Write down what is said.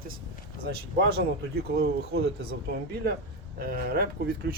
Значить, бажано тоді, коли ви виходите з автомобіля, репку відключити.